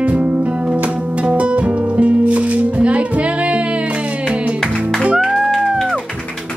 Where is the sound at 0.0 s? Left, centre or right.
Right.